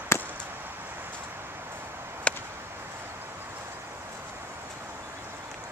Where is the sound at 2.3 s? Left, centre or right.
Left.